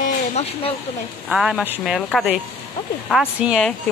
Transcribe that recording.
É marshmallow também. Ah, é marshmallow. Cadê? Aqui. Ah, sim, é. Tem